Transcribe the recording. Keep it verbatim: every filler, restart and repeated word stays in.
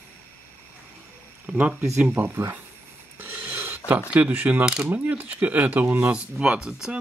Надпись Зимбабве. Так, следующая наша монеточка, это у нас двадцать центов.